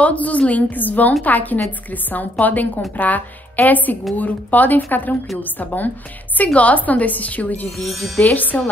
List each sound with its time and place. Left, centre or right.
0.0 s a woman's voice: left